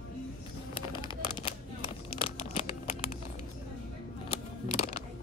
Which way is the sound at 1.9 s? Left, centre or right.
Left.